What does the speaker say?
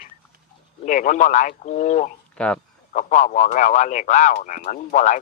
เลขมันบ่หลายคู่ ครับ ก็พ่อบอกแล้วว่าเลขเล่านั่นมันบ่หลาย